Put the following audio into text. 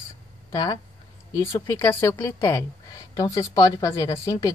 tá? Isso fica a seu critério. Então, vocês podem fazer assim,